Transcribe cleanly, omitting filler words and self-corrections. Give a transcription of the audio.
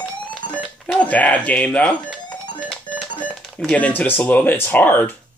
Not a bad game, though. You can get into this a little bit. It's hard.